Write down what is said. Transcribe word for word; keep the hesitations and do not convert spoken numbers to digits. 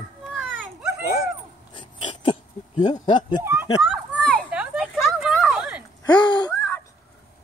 One. What? Yeah. I got one. That was I got one. Fun. Look.